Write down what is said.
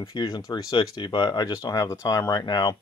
Fusion 360, but I just don't have the time right now.